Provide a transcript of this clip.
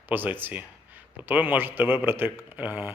Позиції. Тобто ви можете вибрати.